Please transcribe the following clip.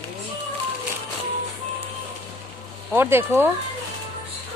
और देखो।